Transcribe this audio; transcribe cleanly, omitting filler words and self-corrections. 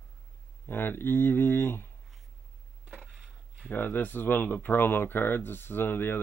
Got Eevee. Yeah, this is one of the promo cards. This is one of the other.